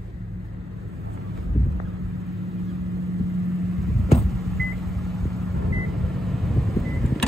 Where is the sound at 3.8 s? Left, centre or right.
Centre.